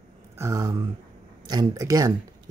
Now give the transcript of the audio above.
And again,